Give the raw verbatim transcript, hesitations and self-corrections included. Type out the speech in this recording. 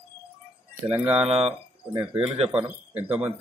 తెలంగాణ నేను పేర్లు చెప్పాను, ఎంతోమంది.